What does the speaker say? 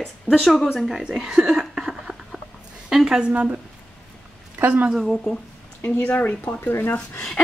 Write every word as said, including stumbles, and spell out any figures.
The Shogos and Kaise. And Kazuma, but Kazuma's a vocal, and he's already popular enough.